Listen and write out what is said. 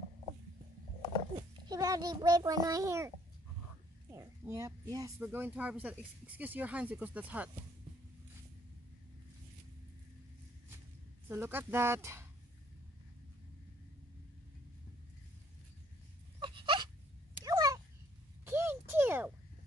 He already big one right here. Here. Yep. Yes, we're going to harvest that. Excuse your hands because that's hot. So look at that. What? Can't you?